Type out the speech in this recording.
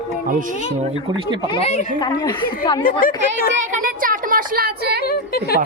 আলু ই করিস নি, পাতলা করিস নি? এই যে এখানে চাট মশলা আছে।